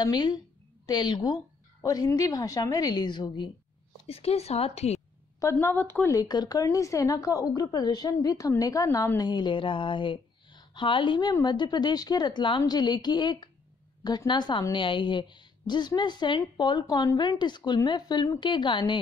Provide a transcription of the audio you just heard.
तमिल, तेलुगु और हिंदी भाषा में रिलीज होगी। इसके साथ ही पद्मावत को लेकर करणी सेना का उग्र प्रदर्शन भी थमने का नाम नहीं ले रहा है। हाल ही में मध्य प्रदेश के रतलाम जिले की एक घटना सामने आई है, जिसमें Saint Paul convent school में फिल्म के गाने।